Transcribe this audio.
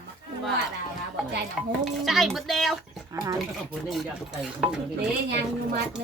ว่าดาราบ่ใจหนอง ใช่หมดแล้ว อาหาร ผู้นึงอยากใส่ผู้นึง เด้ยังอยู่มัด